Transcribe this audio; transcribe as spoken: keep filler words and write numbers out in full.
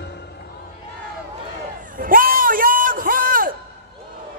오영훈!